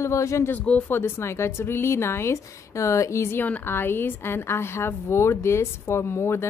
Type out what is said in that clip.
Version, just go for this Nykaa. It's really nice, easy on eyes, and I have wore this for more than